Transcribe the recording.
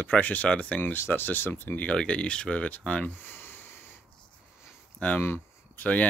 The pressure side of things, that's just something you got to get used to over time. So yeah,